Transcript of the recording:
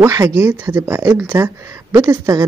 وحاجات هتبقى انت بتستغل.